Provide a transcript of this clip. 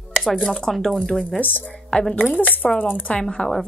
So I do not condone doing this. I've been doing this for a long time, however.